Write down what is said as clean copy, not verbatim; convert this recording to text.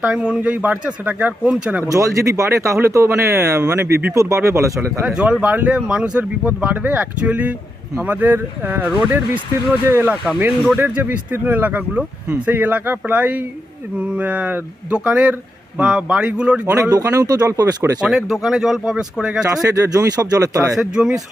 Time অনুযায়ী বাড়ছে, সেটাকে আর কমছে না। জল যদি বাড়ে তাহলে তো মানে মানে বিপদ বাড়বে বলা চলে তাহলে। হ্যাঁ, জল বাড়লে মানুষের বিপদ বাড়বে। অ্যাকচুয়ালি আমাদের রোডের বিস্তীর্ণ যে এলাকা, মেন রোডের যে বিস্তীর্ণ এলাকাগুলো, সেই এলাকা প্রায় দোকানের বা বাড়িগুলোর অনেক দোকানেও তো জল প্রবেশ করেছে। অনেক দোকানে জল প্রবেশ করে গেছে। চাষের জমি সব জলের তলায়। চাষের জমি।